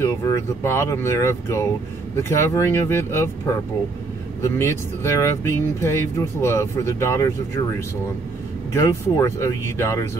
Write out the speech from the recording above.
Silver, the bottom thereof gold, the covering of it of purple, the midst thereof being paved with love for the daughters of Jerusalem. Go forth, O ye daughters of